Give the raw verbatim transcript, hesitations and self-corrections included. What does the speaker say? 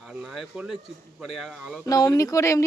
আর না এ করলে চিপ- মানে আলাদা না, অমনি করে এমনি।